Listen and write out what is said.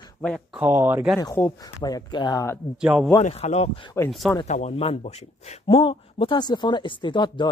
و یک کارگر خوب و یک جوان خلاق و انسان توانمند باشیم. ما متاسفانه استعداد.